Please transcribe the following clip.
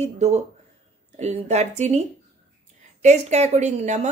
2 दालचीनी, टेस्ट के अकॉर्डिंग नमक।